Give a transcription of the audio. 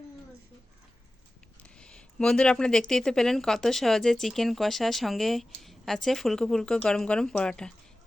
বন্ধুরা, আপনারা দেখতেই তো পেলেন কত সহজে চিকেন কষা, সঙ্গে আছে ফুলকো ফুলকো গরম গরম পরোটা।